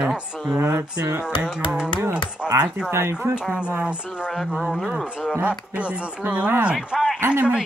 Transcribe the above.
I just got 2 times I've seen your egg roll noodles here, and that pisses me off. Anime.